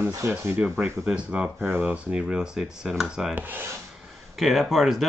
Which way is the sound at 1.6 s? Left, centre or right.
Right.